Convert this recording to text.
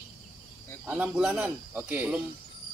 6 bulanan. Oke. Belum.